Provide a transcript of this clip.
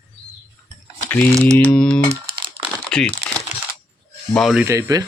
Cream treat বাউলি টাইপের।